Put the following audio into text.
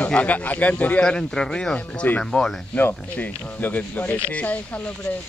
Acá en teoría. Buscar Entre Ríos es un embole. No, sí. Lo que sí. Ya dejarlo.